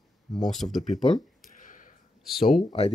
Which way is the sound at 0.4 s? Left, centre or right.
Centre.